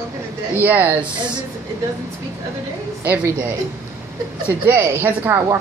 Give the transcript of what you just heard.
Yes. It doesn't speak other days? Every day. Today, Hezekiah Walker.